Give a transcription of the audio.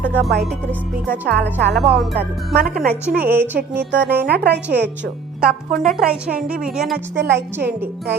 బయట క్రిస్పీగా చాలా చాలా బాగుంటుంది. మనకు నచ్చిన ఏ చట్నీతోనైనా ట్రై చేయొచ్చు. తప్పకుండా ట్రై చేయండి. వీడియో నచ్చితే లైక్ చేయండి.